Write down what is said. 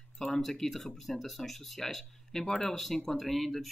Falamos aqui de representações sociais, embora elas se encontrem ainda.